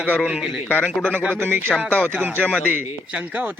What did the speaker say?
करून, कारण कुठं ना कुठं तुम्ही क्षमता होती तुमच्यामध्ये. शंका होती.